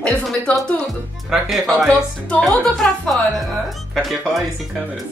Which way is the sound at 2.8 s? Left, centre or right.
Centre.